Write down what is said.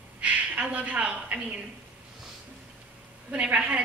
I love how, I mean, whenever I had a